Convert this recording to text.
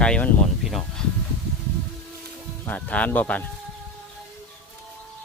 ก่มันหมุนพี่น้อง มาทานบ่ปัน